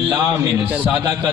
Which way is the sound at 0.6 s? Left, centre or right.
Centre.